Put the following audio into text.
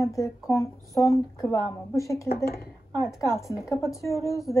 Son kıvamı bu şekilde. Artık altını kapatıyoruz ve